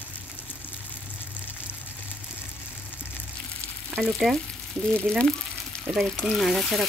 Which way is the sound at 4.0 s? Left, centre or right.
Centre.